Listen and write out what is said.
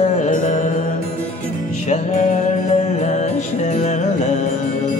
La, sha la la, sha la la.